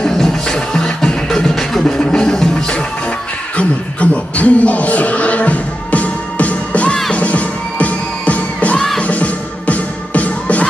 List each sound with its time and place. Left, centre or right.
0.0 s music: centre
2.0 s music: centre
3.5 s a sound: left
7.2 s music: left